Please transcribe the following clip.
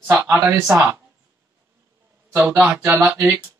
8 आणि 6 14, हातच्याला 1.